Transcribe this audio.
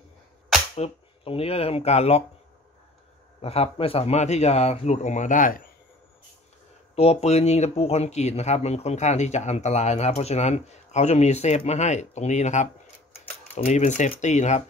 ปึ๊บตรงนี้ก็จะทำการล็อก นะครับไม่สามารถที่จะหลุดออกมาได้ ตัวปืนยิงตะปูคอนกรีตนะครับมันค่อนข้างที่จะอันตรายนะครับเพราะฉะนั้นเขาจะมี safe มาให้ตรงนี้นะครับ ตรงนี้เป็น safety นะครับ